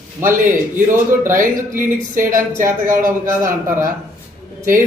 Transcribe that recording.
మళ్ళీ ఈరోజు drain clinics చేయడానికి చేతకావడం కాదా అంటారా?